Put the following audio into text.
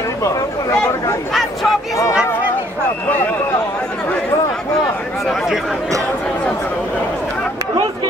კაცობის კაცები ხართ. რუსკი.